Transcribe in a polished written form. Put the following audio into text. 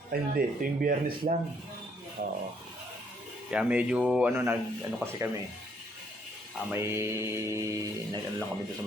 Ay, hindi. Tuwing Biyernes lang. Oo. Kaya medyo, ano, kasi kami. May, ano lang kami doon sa